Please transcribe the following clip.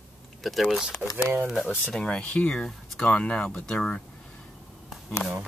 But there was a van that was sitting right here. It's gone now, but there were, you know,